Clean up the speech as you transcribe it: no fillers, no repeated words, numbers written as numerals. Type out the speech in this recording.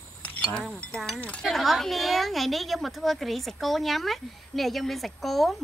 ហើយមួយចាន ទាំងអស់គ្នាថ្ងៃនេះយើងមកធ្វើការីសាច់គោញ៉ាំណានេះយើងមានសាច់គោ។